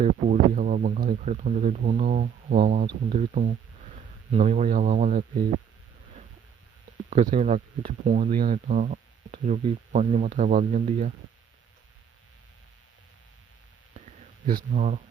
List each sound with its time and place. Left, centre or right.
0.0 s speech: right
7.1 s speech: right
14.4 s speech: right